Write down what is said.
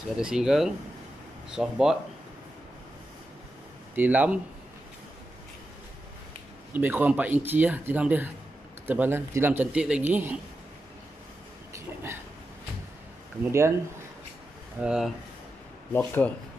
Ada single, softboard, tilam lebih kurang 4 inci lah tilam dia, ketebalan tilam cantik lagi. Okay. Kemudian locker.